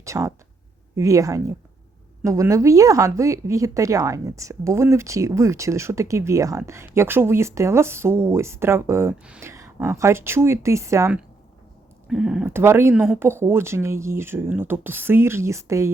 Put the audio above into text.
Дівчат, веганів. Ну, ви не веган, ви вегетаріанець, бо ви не вивчили, що таке веган. Якщо ви їсте лосось, харчуєтеся тваринного походження їжею, ну, тобто сир їсте.